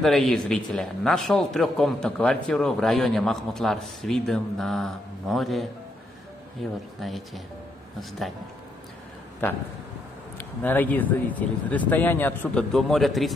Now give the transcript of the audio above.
Дорогие зрители, нашел трехкомнатную квартиру в районе Махмутлар с видом на море и вот на эти здания. Так, дорогие зрители, расстояние отсюда до моря 30